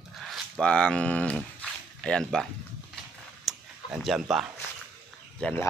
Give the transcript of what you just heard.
Pang, ayan pa. Nandyan pa. Diyan lahat.